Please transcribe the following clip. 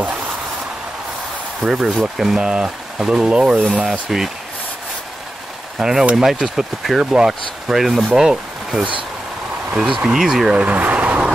River's looking a little lower than last week. I don't know, we might just put the PureBlox right in the boat because it'll just be easier, I think.